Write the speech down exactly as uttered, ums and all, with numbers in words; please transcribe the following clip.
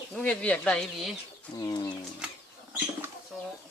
หนูเฮ็ดเวียกได้อีหลี อืม สู้